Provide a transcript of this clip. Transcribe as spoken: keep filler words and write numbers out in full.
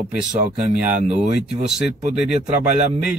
O pessoal caminhar à noite, você poderia trabalhar melhor.